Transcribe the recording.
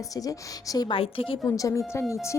আসছে যে সেই বাড়ির থেকেই পঞ্চামৃতটা নিচ্ছি।